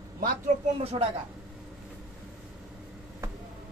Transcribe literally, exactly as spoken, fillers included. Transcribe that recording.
মাত্র পনেরোশো টাকা।